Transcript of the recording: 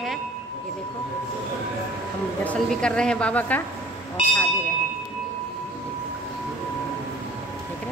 है। ये देखो, हम दर्शन भी कर रहे हैं बाबा का और खा भी रहे हैं। देख रहे।